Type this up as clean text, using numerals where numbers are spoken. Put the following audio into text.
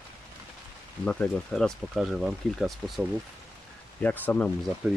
Dlatego teraz pokażę Wam kilka sposobów, jak samemu zapylić.